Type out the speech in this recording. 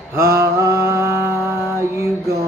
Are you gonna?